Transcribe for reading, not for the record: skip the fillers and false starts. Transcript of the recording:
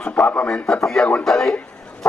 పాపం ఎంత తీయగుంటది.